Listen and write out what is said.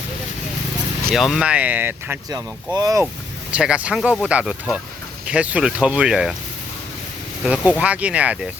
이 엄마의 단점은 꼭 제가 산 거보다도 더 개수를 더 불려요. 그래서 꼭 확인해야 돼요.